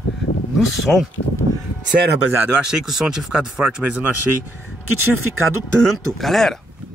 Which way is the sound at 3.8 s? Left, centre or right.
Right.